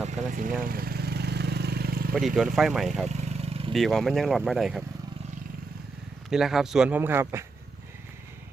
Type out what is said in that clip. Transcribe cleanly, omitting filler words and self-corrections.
ครับกำลังสีงามครับ พอดีโดนไฟใหม่ครับ ดีว่ามันยังรอดมาได้ครับ นี่แหละครับสวนผมครับ